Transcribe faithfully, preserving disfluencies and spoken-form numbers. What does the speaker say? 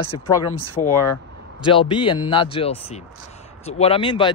Programs for G L B and not G L C. So what I mean by